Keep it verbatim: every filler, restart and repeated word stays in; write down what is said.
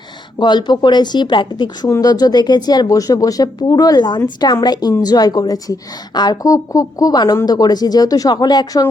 গল্প করেছি, প্রাকৃতিক সৌন্দর্য দেখেছি, আর বসে বসে পুরো লাঞ্চটা আমরা এনজয় করেছি আর খুব খুব খুব আনন্দ করেছি, যেহেতু সকলে একসঙ্গে।